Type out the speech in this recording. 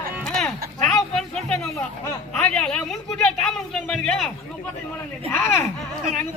சாவு போறேன்னு சொல்லிட்டாங்க அவங்க. ஆகையால முன்கூட்டியே தாமரை கொடுத்தாங்க பாருங்க. 33ஆம் தேதி. நாங்க.